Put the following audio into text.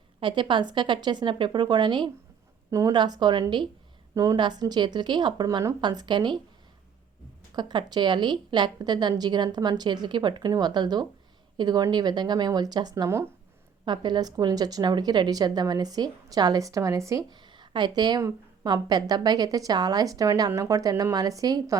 అయితే పనసకాయ కట్ చేసినప్పుడు ఎప్పుడు కూడా నూనె రాసుకోవాలండి. నూనె రాసిన చేతులకి అప్పుడు మనం పనసకాయని కట్ చేయాలి, లేకపోతే దాని జిగురంతా మన చేతులకి పట్టుకుని వదలదు. ఇదిగోండి, ఈ విధంగా మేము ఒలిచేస్తున్నాము. మా పిల్లలు స్కూల్ నుంచి వచ్చినప్పటికి రెడీ చేద్దామనేసి చాలా ఇష్టం అనేసి. అయితే మా పెద్ద అబ్బాయికి అయితే చాలా ఇష్టం అండి, అన్నం కూడా తినడం మానేసి.